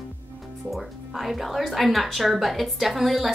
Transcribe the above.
$4, $5. I'm not sure, but it's definitely less